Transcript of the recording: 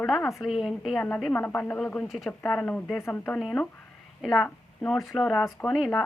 అసలు ఏంటి అన్నది మన పండుగల గురించి చెప్తారన్న ఉద్దేశంతో నేను ఇలా నోట్స్లో రాసుకొని ఇలా.